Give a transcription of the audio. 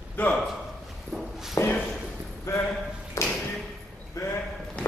4 1 B 2 B.